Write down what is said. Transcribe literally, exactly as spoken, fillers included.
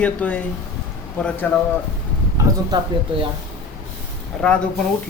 येतोय परत त्याला अजून ताप येतोय. या राधू पण उठली.